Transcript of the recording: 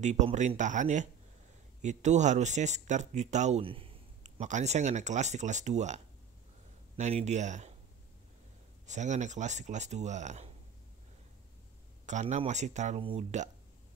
Di pemerintahan ya, itu harusnya sekitar 7 tahun. Makanya saya nggak naik kelas di kelas 2. Nah ini dia, saya nggak naik kelas di kelas 2 karena masih terlalu muda.